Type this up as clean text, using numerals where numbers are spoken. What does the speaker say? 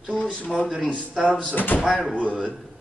Two smoldering stubs of firewood.